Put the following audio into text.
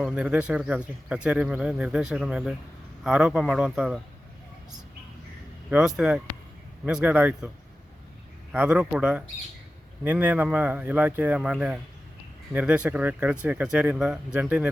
ನಿರ್ದೇಶಕರ ಕಚೇರಿ ಮೇಲೆ, ನಿರ್ದೇಶಕರ ಮೇಲೆ ಆರೋಪ ಮಾಡುವಂಥ ವ್ಯವಸ್ಥೆ ಮಿಸ್ಗೈಡ್ ಆಯಿತು. ಆದರೂ ಕೂಡ ನಿನ್ನೆ ನಮ್ಮ ಇಲಾಖೆಯ ಮಾನ್ಯ ನಿರ್ದೇಶಕರ ಕಚೇರಿಯಿಂದ ಜಂಟಿ.